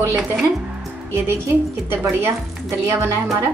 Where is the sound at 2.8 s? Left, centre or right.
Right.